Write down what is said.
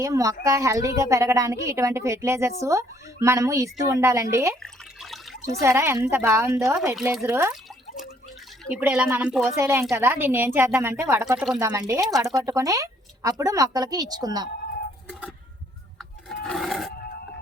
మొక్క హెల్దీగా పెరగడానికి ఇటువంటి ఫెర్టిలైజర్స్ మనము ఇస్తూ ఉండాలండి. చూసారా ఎంత బాగుందో ఫెర్టిలైజరు. ఇప్పుడు ఇలా మనం పోసేయలేం కదా, దీన్ని ఏం చేద్దామంటే వడకట్టుకుందామండి. వడకట్టుకొని అప్పుడు మొక్కలకి ఇచ్చుకుందాం.